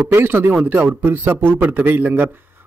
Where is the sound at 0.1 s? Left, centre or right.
Right.